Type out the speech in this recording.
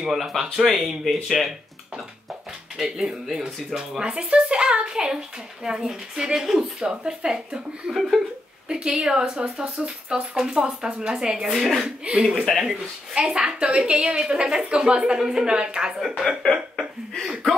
Con la faccio e invece no. Lei non si trova. Ma se sto... Ah, ok, no, niente. Siete giusto, perfetto. Perché io sto scomposta sulla sedia, quindi. Quindi puoi stare anche così. Esatto, perché io mi metto sempre scomposta, non mi sembrava il caso.